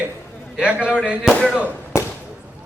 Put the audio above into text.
ఏకలవ్యుడు ఏం చేశాడు?